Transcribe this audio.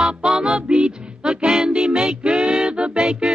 On the beat, the candy maker, the baker.